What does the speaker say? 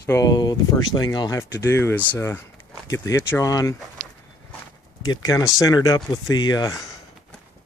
So the first thing I'll have to do is get the hitch on, get kind of centered up with the